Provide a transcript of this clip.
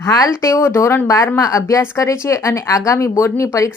હાલ તેઓ ધોરણ 12માં અભ્યાસ કરે છે અને આગામી બોર્ડની પરીક્ષા.